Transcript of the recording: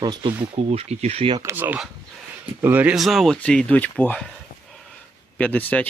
Просто боковушки ті, що я казав. Вирізав, оці йдуть по 50.